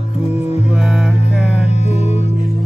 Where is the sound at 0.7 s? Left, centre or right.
Centre.